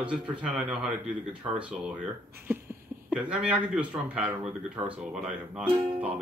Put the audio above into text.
Just pretend I know how to do the guitar solo here. Because, I mean, I can do a strum pattern with the guitar solo, but I have not thought